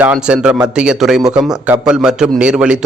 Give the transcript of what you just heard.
தான் சென்ற மத்திய துறைமுகம், கப்பல் மற்றும் நீர்வழி.